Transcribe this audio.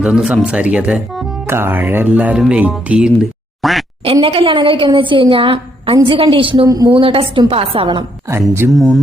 ഇതൊന്നും സംസാരിക്കാതെ താഴെ എല്ലാരും വെയിറ്റ് ചെയ്യുന്നുണ്ട്. എന്നെ കല്യാണം കഴിക്കണമെന്ന് വെച്ച് കഴിഞ്ഞാൽ 5 കണ്ടീഷനും 3 ടെസ്റ്റും പാസ്സാവണം. 5 3.